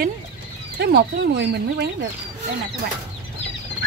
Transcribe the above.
Tới 1 tháng 10 mình mới bán được. Đây nè các bạn.